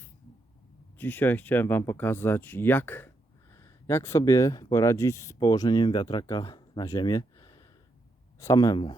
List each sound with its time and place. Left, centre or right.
0.9 s speech: centre